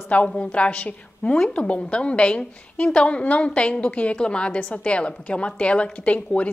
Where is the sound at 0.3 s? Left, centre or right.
Left.